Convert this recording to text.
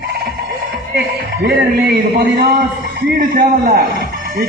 வீரர்களே, இது பாத்தீங்கன்னா ஸ்பீடு தேவையில்ல.